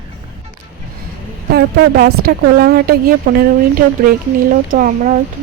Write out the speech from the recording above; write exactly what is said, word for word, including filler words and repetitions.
তারপর বাসটা কোলাঘাটে গিয়ে পনেরো মিনিটের ব্রেক নিল, তো আমরাও একটু।